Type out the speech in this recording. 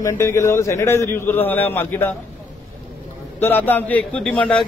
Maintain केले, सगळे sanitiser use करता सगळ्या मार्केटाक. तर आतां आमची एकूच डिमांड आहा.